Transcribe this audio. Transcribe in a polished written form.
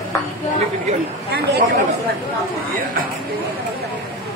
Ini video. Yang di Iya.